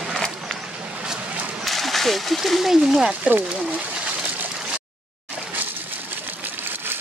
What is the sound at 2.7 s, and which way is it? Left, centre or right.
Speech, right.